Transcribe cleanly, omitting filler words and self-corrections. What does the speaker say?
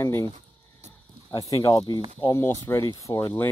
I think I'll be almost ready for